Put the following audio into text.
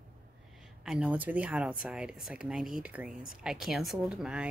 I know it's really hot outside. It's like 98 degrees. I canceled my